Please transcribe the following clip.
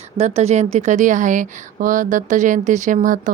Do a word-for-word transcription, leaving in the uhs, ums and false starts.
दत्त जयंती कधी आहे व दत्त जयंतीचे महत्त्व.